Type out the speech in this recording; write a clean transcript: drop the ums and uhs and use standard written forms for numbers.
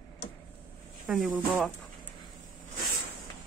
And it will go up.